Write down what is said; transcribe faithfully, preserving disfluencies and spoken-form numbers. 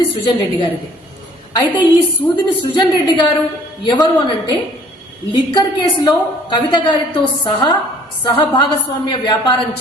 సృజన్ రెడ్డి గారిది. అయితే ఈ సూదిని సృజన్ రెడ్డి గారు ఎవరు అనంటే, లిక్కర్ కేసులో కవిత గారితో సహా సహభాగస్వామ్య వ్యాపారం.